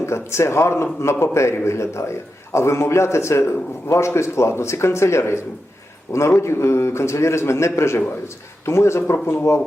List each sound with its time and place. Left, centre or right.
0.0 s a man's voice: left